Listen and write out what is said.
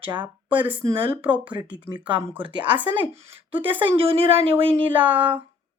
Personal प्रॉपर्टीत मी काम करते असं नाही. तू त्या संजीवनी राणे वहिनीला.